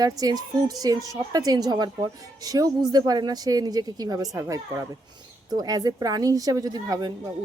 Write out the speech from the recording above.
Change, food change, সবটা change হওয়ার পর সেও বুঝতে পারে না সে নিজেকে কীভাবে সার্ভাইভ করাবে। তো অ্যাজ এ প্রাণী হিসাবে যদি ভাবেন বা।